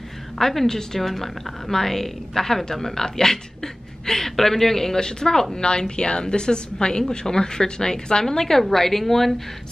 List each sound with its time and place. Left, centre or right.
0.4 s a woman's voice: centre